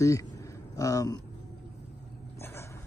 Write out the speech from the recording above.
See,